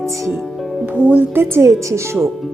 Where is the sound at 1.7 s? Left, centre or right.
Right.